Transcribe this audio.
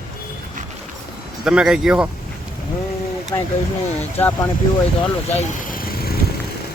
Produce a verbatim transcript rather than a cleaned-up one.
તમે કઈ કહો? હું કાંઈ કહીશ નહીં. ચા પાણી પીવું હોય તો હાલો જાય.